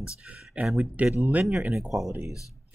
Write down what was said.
And we did linear inequalities.